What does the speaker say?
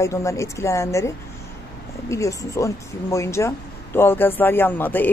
Poseidon'dan etkilenenleri biliyorsunuz 12 gün boyunca doğalgazlar yanmadı.